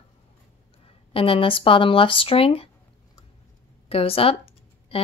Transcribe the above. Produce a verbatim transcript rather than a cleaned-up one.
And then this bottom left string goes up.